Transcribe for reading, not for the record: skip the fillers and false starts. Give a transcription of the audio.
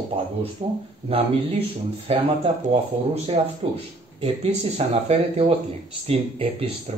Οπαδούς του να μιλήσουν θέματα που αφορούσε αυτούς. Επίσης αναφέρεται ότι στην επιστροφή